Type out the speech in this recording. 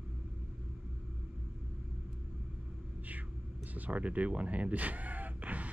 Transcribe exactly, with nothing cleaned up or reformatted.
This is hard to do one-handed.